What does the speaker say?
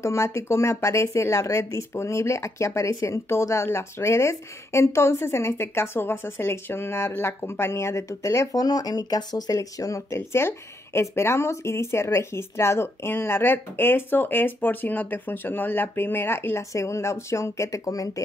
Automático me aparece la red disponible, aquí aparecen todas las redes. Entonces en este caso vas a seleccionar la compañía de tu teléfono. En mi caso selecciono Telcel. Esperamos y dice registrado en la red. Eso es por si no te funcionó la primera y la segunda opción que te comenté.